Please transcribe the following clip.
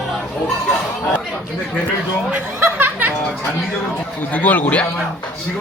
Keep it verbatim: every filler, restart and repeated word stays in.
근데 걔를 좀 어, 장기적으로 이거 누구 얼굴이야? 지금.